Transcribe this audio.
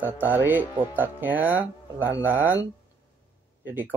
Kita tarik kotaknya perlahan-lahan. Jadi.